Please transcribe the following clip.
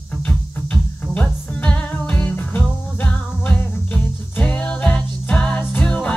What's the matter with the clothes I'm wearing? Can't you tell that your tie's too